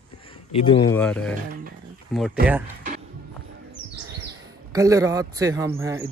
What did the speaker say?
ईद मुबारक मोटिया। कल रात से हम हैं।